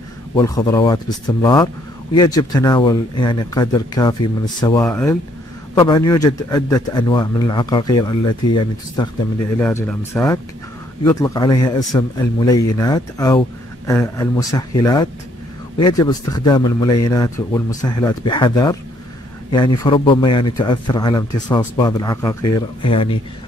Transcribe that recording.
والخضروات باستمرار، ويجب تناول يعني قدر كافي من السوائل. طبعا يوجد عدة أنواع من العقاقير التي يعني تستخدم لعلاج الأمساك، يطلق عليها اسم الملينات أو المسهلات، ويجب استخدام الملينات والمسهلات بحذر، يعني فربما يعني تؤثر على امتصاص بعض العقاقير يعني.